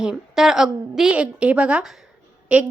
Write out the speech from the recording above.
तर अगदी हे बघा, एक.